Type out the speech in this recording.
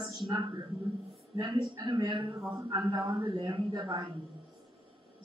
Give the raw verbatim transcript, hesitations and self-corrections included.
Nachwirkungen, nämlich eine mehrere Wochen andauernde Lähmung der Beine.